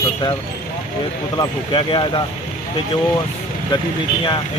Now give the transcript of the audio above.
صاحب، ایہہ پتلا پھوکیا گیا ایہدا تے جو گتی ودھیاں۔